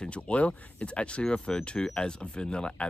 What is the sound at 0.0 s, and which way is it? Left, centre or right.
Speech, left.